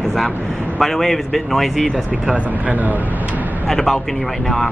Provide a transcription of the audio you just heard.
Alakazam. By the way, if it's a bit noisy, that's because I'm kind of at the balcony right now.